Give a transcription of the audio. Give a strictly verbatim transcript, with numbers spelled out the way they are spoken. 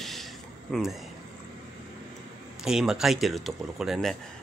うんね、今書いてるところ、これね。